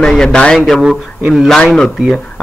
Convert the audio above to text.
है या डाइंग है वो इन लाइन होती है।